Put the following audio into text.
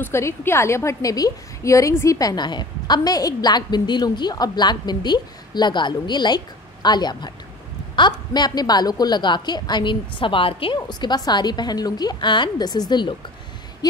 करी क्योंकि आलिया भट्ट ने भी इयररिंग्स ही पहना है। अब मैं एक ब्लैक बिंदी लूँगी और ब्लैक बिंदी लगा लूँगी लाइक आलिया भट्ट। अब मैं अपने बालों को लगा के, संवार के उसके बाद साड़ी पहन लूँगी and this is the look. ये।